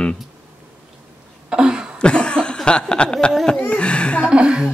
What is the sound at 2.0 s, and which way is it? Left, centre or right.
Cough, centre.